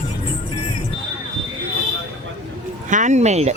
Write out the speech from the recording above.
Handmade.